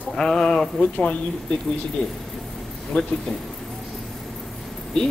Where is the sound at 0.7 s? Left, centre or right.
Left.